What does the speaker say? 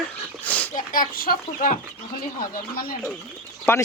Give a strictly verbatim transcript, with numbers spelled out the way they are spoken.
একশো ফুটা হলে হয়ে যাবে মানে। পানি।